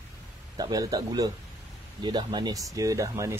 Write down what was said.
Tak payah letak gula. Dia dah manis. Dia dah manis.